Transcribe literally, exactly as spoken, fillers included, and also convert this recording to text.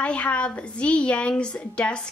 I have Tzuyang's desk.